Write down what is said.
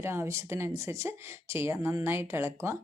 ആവശ്യത്തിനനുസരിച്ച് ചെയ്യുക. നന്നായിട്ട് ഇളക്കുക.